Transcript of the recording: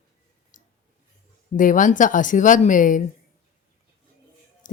देवांचा आशीर्वाद मिळेल.